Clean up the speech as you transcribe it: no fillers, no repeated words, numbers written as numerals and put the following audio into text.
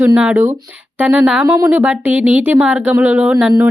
తన నామమును బట్టి నీతి మార్గములలో నన్ను.